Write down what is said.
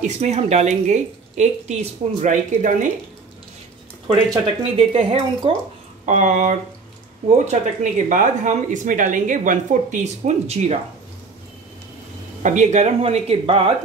इसमें हम डालेंगे 1 टीस्पून राई के दाने, थोड़े चटकने देते हैं उनको, और वो चटकने के बाद हम इसमें डालेंगे 1/4 टीस्पून जीरा। अब ये गर्म होने के बाद